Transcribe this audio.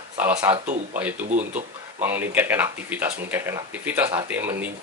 Salah satu upaya tubuh untuk meningkatkan aktivitas. Meningkatkan aktivitas artinya.